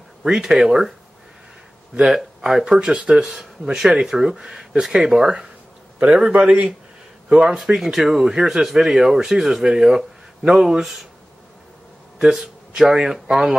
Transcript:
Retailer that I purchased this machete through is KaBar, but everybody who I'm speaking to who hears this video or sees this video knows this giant